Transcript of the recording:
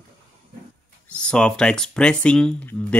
So after expressing the